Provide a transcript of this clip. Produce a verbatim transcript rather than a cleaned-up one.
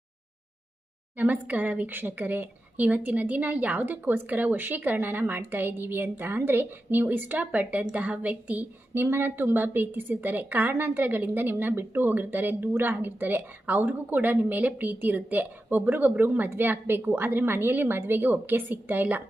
ನಮಸ್ಕಾರ ವೀಕ್ಷಕರೇ, ಇವತ್ತಿನ ದಿನ ಯಾವುದಕ್ಕೋಸ್ಕರ ವಶೀಕರಣನ ಮಾಡ್ತಾ ಇದ್ದೀವಿ ಅಂತ ಅಂದರೆ, ನೀವು ಇಷ್ಟಪಟ್ಟಂತಹ ವ್ಯಕ್ತಿ ನಿಮ್ಮನ್ನು ತುಂಬ ಪ್ರೀತಿಸಿರ್ತಾರೆ, ಕಾರಣಾಂತರಗಳಿಂದ ನಿಮ್ಮನ್ನ ಬಿಟ್ಟು ಹೋಗಿರ್ತಾರೆ, ದೂರ ಆಗಿರ್ತಾರೆ. ಅವ್ರಿಗೂ ಕೂಡ ನಿಮ್ಮ ಮೇಲೆ ಪ್ರೀತಿ ಇರುತ್ತೆ. ಒಬ್ರಿಗೊಬ್ರಿಗೆ ಮದುವೆ ಆಗಬೇಕು, ಆದರೆ ಮನೆಯಲ್ಲಿ ಮದುವೆಗೆ ಒಪ್ಪಿಗೆ ಸಿಗ್ತಾ ಇಲ್ಲ.